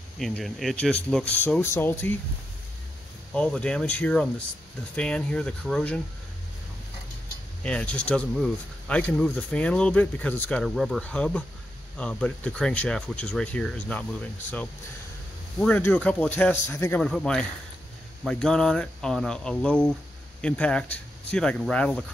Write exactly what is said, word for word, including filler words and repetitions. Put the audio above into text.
engine. It just looks so salty. All the damage here on this, the fan here, the corrosion, and it just doesn't move. I can move the fan a little bit because it's got a rubber hub, uh, but the crankshaft, which is right here, is not moving. So we're gonna do a couple of tests. I think I'm gonna put my, my gun on it on a, a low impact, see if I can rattle the